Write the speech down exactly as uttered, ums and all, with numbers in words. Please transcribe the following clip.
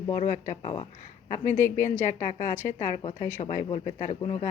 বড় একটা পাওয়া। আপনি দেখবেন যার টাকা আছে তার কথাই সবাই বলবে, তার গুণগান।